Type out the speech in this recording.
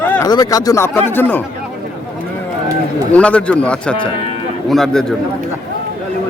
আচ্ছা ভাই, কার জন্য? আপনাদের জন্য? ওনাদের জন্য। আচ্ছা আচ্ছা, ওনাদের জন্য।